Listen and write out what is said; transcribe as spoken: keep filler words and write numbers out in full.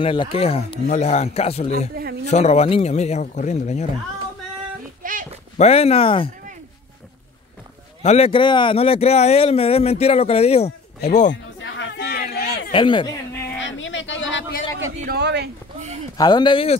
La queja, no les hagan caso, le dije. Son robaniños, mire, ya va corriendo la señora. Buena. No le crea, no le crea a Elmer, es mentira lo que le dijo. Ahí vos. Elmer. A mí me cayó la piedra que tiró, ve. ¿A dónde vive?